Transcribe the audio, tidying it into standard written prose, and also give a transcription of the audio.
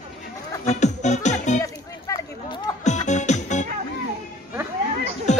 Lagi sila 50 lagi buo.